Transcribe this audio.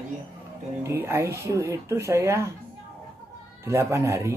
Di ICU itu saya 8 hari.